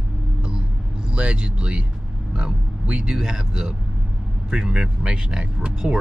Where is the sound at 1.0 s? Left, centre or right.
Right.